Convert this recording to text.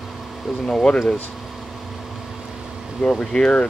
Doesn't know what it is. We go over here.